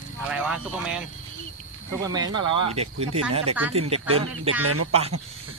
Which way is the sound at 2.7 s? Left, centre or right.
Centre.